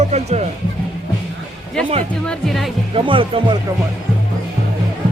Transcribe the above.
लोकांचं? जास्तीची मर्जी राहिली. कमळ, कमळ, कमळ.